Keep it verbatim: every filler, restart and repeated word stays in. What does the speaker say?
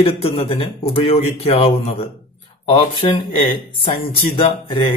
വിലയിരുത്തുന്നതിന് ഉപയോഗിക്കാവുന്നത്? Option A Sanchita Rekha.